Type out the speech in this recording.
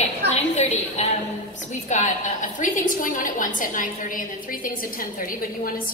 9:30. So we've got three things going on at once at 9:30 and then three things at 10:30, but you want to